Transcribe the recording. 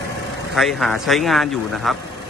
ใครหาใช้งานอยู่นะครับ